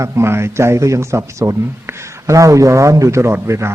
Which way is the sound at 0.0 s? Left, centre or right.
Right.